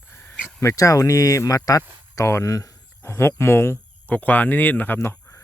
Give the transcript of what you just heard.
เมื่อเจ้านี่มาตัดตอน6 โมงกว่าๆนิดๆนะครับเนาะ